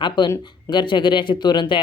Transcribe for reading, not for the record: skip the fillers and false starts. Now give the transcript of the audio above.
आपण घरच्या घरी असे तोरण तयार.